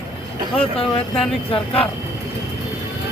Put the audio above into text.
असंवैधानिक सरकार.